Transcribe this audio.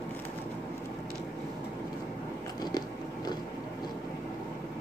(no speech)